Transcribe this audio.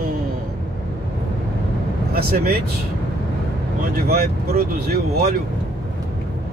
a semente, onde vai produzir o óleo.